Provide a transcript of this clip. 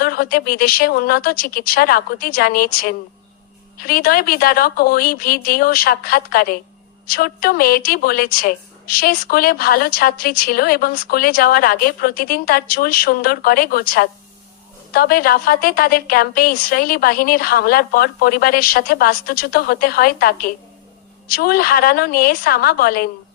হতে বিদেশে উন্নত চিকিৎসার আকুতি জানিয়েছেন। হৃদয়বিদারক ওই ভিডিও সাক্ষাৎকারে ছোট্ট মেয়েটি বলেছে, সে স্কুলে ভালো ছাত্রী ছিল এবং স্কুলে যাওয়ার আগে প্রতিদিন তার চুল সুন্দর করে গোছাত। তবে রাফাতে তাদের ক্যাম্পে ইসরায়েলি বাহিনীর হামলার পর পরিবারের সাথে বাস্তুচ্যুত হতে হয় তাকে। চুল হারানো নিয়ে সামা বলেন।